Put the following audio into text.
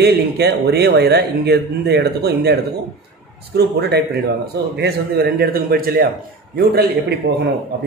லிங்கை ஒரே ஒயரை இங்கே இந்த இடத்துக்கும் இந்த இடத்துக்கும் ஸ்க்ரூ போட்டு டைட் பண்ணிவிடுவாங்க. ஸோ பேஸ் வந்து ரெண்டு இடத்துக்கும் போயிடுச்சு இல்லையா? நியூட்ரல் எப்படி போகணும்?